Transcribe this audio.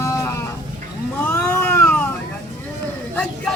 அம்மா.